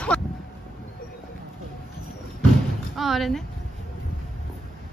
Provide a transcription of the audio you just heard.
あ、あれね。